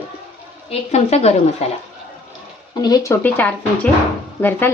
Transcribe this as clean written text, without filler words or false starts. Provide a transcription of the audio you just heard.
1 चमचा गरम मसाला आणि हे छोटे 4 चमचे घरचा.